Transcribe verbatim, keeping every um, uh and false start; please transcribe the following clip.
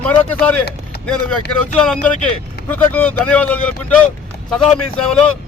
మరొకసారి నేను ఇక్కడ వచ్చిన అందరికీ కృతజ్ఞతలు, ధన్యవాదాలు తెలుపుకుంటూ సదా మీ సేవలో.